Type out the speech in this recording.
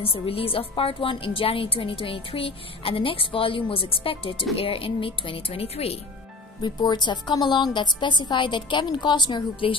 Since the release of Part 1 in January 2023, and the next volume was expected to air in mid-2023. Reports have come along that specify that Kevin Costner, who plays